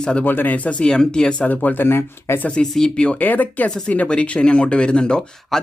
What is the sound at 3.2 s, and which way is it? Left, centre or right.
Speech, left.